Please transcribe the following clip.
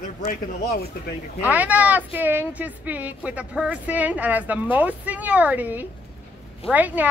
They're breaking the law with the Bank of Canada. I'm asking to speak with the person that has the most seniority right now.